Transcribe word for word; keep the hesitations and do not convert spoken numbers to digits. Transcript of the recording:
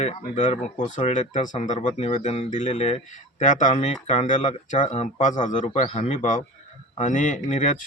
दर कोसळले त्या संदर्भात निवेदन दिलेले आहे. त्यात आम्ही कांद्याला चा पाच हजार रुपये हमी भाव आणि निर्यात.